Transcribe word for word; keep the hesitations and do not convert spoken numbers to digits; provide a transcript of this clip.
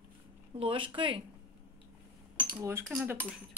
Ложкой. Ложкой надо кушать.